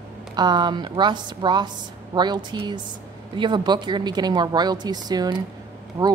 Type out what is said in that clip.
Russ, Ross, royalties. If you have a book, you're going to be getting more royalties soon.